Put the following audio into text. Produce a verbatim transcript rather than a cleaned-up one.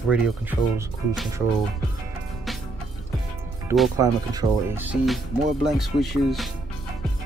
Radio controls, cruise control, dual climate control, A C, more blank switches.